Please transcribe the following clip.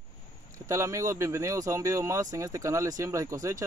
¿Qué tal, amigos? Bienvenidos a un video más en este canal de Siembras y Cosechas.